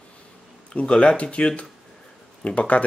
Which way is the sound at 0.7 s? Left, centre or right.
Left.